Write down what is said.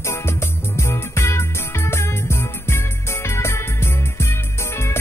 (no speech)